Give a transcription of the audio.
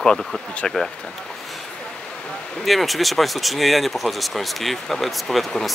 Zakładu hutniczego jak ten. Nie wiem, czy wiecie Państwo, czy nie, ja nie pochodzę z Końskich, nawet z powiatu.